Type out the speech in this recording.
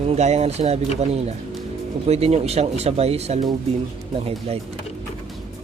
Yung gaya nga na sinabi ko kanina, kung pwede nyo isang isabay sa low beam ng headlight.